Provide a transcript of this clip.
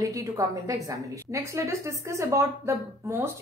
To come in the examination. Next, let us discuss about the most